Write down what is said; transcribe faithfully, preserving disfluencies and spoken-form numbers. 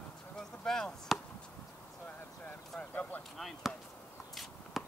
There goes the bounce. So I had to, I had to cry about it. Your point. Nine ten.